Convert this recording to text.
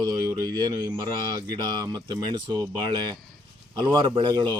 ಇವರು ಏನು ಈ ಮರ, ಗಿಡ ಮತ್ತು ಮೆಣಸು, ಬಾಳೆ, ಹಲವಾರು ಬೆಳೆಗಳು.